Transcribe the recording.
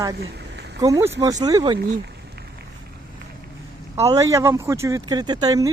Раді. Комусь, можливо, ні. Але я вам хочу відкрити таємницю.